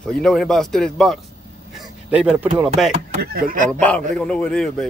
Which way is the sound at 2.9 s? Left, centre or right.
Right.